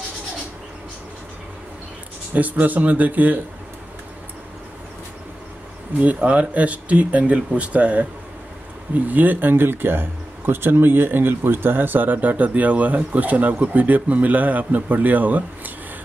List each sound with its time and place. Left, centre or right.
2.3 s speech: right
5.9 s speech: right